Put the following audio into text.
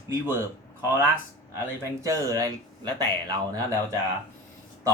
Reverb Chorus อะไร Flanger อะไรแล้วแต่เรานะเราจะ